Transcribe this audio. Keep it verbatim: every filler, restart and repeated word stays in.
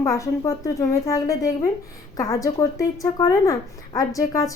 বাসনপত্র জমে থাকলে দেখবেন কাজও করতে ইচ্ছা করে না, আর যে কাজ।